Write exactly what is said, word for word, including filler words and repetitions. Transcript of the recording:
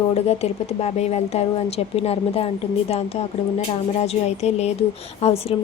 తోడుగా తిరుపతి బాబాయ్ వెళ్తారు అని చెప్పి నర్మద అంటుంది. దాంతో అక్కడ ఉన్న రామరాజు అయితే లేదు, అవసరం.